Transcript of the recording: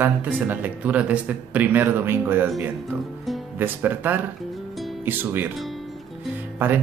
En las lecturas de este primer domingo de Adviento: despertar y subir. Para